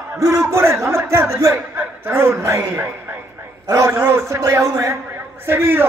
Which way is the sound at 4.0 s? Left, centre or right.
Right.